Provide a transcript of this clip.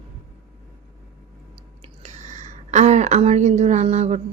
আর আমার কিন্তু রান্না।